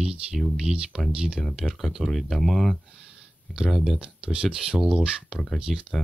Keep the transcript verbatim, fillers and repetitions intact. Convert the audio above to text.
И убить бандиты, например, которые дома грабят. То есть это все ложь про каких-то.